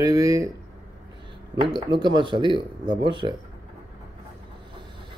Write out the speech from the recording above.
Nunca, nunca me han salido las bolsas.